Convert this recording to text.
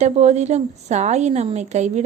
போதிலும் சாயி நம்மை கைவிட.